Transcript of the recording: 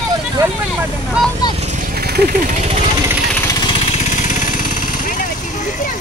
Helmet மாட்டேங்க.